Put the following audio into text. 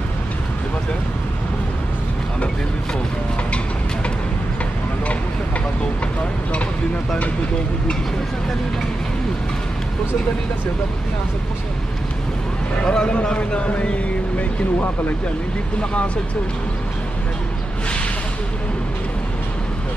Di ba, sir? Unattended po. Pangalawa po, sir, nakadouble tayo. Dapat di na tayo nagdo-double dito, sir. Sandali lang. Kung sandali lang, sir, dapat pinasad mo, sir. Para alam namin na may kinuha ka lang dyan. Hindi po nakasad, sir.